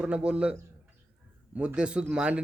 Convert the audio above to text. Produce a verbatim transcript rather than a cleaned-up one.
बोललं, मुद्देसूद मांडणी.